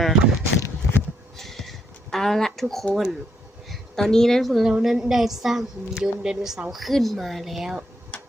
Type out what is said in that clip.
เอาละทุกคน ตอนนี้นั้นพวกเรานั้นได้สร้างหุ่นยนต์ไดโนเสาร์ขึ้นมาแล้ว